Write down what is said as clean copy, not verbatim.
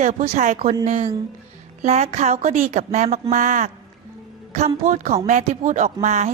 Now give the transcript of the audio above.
จอผู้ชายคนหนึ่ง และเขาก็ดีกับแม่มากๆ คำพูดของแม่ที่พูดออกมาให้